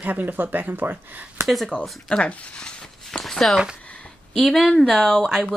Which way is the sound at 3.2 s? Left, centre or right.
Centre.